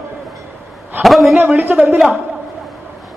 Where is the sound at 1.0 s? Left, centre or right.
Centre.